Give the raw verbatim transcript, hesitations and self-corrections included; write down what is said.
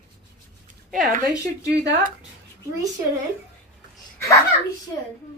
Yeah, they should do that. We shouldn't. We should.